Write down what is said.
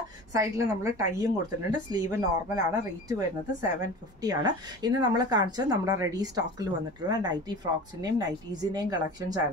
സൈഡിൽ നമ്മൾ ടൈയും കൊടുത്തിട്ടുണ്ട്. സ്ലീവ് നോർമലാണ്. റേറ്റ് വരുന്നത് 750 ആണ്. ഇന്ന് നമ്മൾ കാണിച്ചത് നമ്മുടെ റെഡി സ്റ്റോക്കിൽ വന്നിട്ടുള്ള നൈറ്റി ഫ്രോക്സിന്റെയും നൈറ്റീസിന്റെയും കളക്ഷൻസ് ആയിരുന്നു.